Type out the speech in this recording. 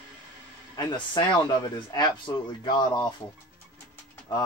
And the sound of it is absolutely god-awful.